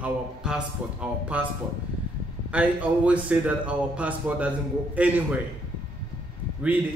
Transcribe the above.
Our passport, our passport. I always say that our passport doesn't go anywhere. We the